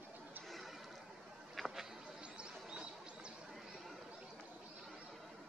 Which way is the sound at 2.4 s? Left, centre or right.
Centre.